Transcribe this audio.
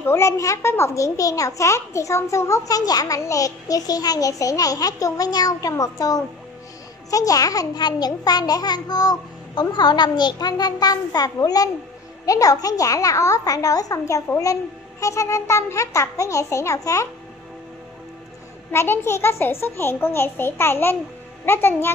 Vũ Linh hát với một diễn viên nào khác thì không thu hút khán giả mạnh liệt như khi hai nghệ sĩ này hát chung với nhau trong một tuồng. Khán giả hình thành những fan để hoan hô, ủng hộ nồng nhiệt Thanh Thanh Tâm và Vũ Linh. Đến độ khán giả la ó phản đối không cho Vũ Linh hay Thanh Thanh Tâm hát cặp với nghệ sĩ nào khác. Mãi đến khi có sự xuất hiện của nghệ sĩ Tài Linh, đôi tình nhân.